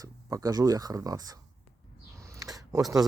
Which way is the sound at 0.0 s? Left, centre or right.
Right.